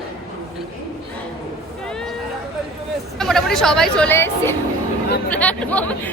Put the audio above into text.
মোটামুটি সবাই চলে এসেছে। প্ল্যাটফর্ম।